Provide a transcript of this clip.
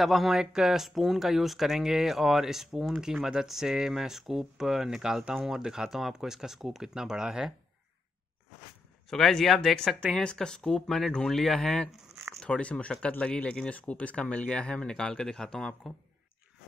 अब हम एक स्पून का यूज़ करेंगे और स्पून की मदद से मैं स्कूप निकालता हूँ और दिखाता हूँ आपको इसका स्कूप कितना बड़ा है। सो गाइस, ये आप देख सकते हैं इसका स्कूप मैंने ढूंढ लिया है। थोड़ी सी मशक्क़त लगी लेकिन ये स्कूप इसका मिल गया है। मैं निकाल के दिखाता हूँ आपको।